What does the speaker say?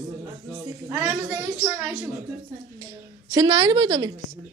Aramızda en şu an Ayşe bu. Senin aynı boyda mıyız?